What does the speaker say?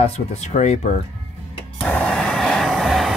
With a scraper.